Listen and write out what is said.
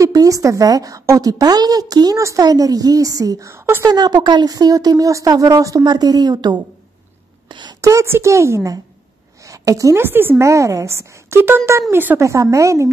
Πίστευε ότι πάλι εκείνος θα ενεργήσει ώστε να αποκαλυφθεί ο τίμιος σταυρός του μαρτυρίου του. Και έτσι και έγινε. Εκείνες τις μέρες κοίτονταν μισοπεθαμένοι.